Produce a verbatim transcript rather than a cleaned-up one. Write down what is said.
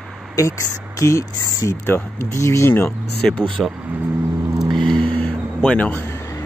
Exquisito, divino se puso. Bueno.